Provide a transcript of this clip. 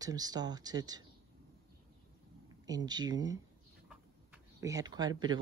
Autumn started in June. We had quite a bit of